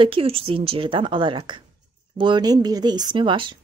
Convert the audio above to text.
3 zincirden alarak. Bu örneğin bir de ismi var.